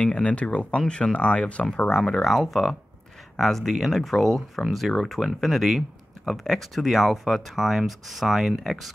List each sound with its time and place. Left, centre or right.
0.0 s speech: centre